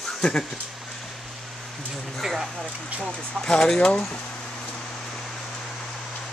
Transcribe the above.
And then Figure out how to control this hot patio.